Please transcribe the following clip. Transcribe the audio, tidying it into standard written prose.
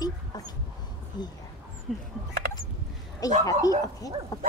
Okay. Yeah. Are you happy? Okay. Okay.